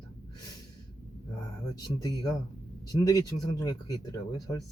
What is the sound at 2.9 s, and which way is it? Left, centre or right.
Speech, centre.